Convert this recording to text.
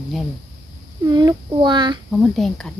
แน่เลย หนูกลัว เพราะมดแดงกัด